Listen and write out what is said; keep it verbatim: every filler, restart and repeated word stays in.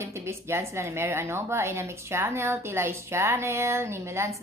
T Vs dyan, sila ni Mary Anova, Inamix Channel, Tilay's Channel, ni Milan's.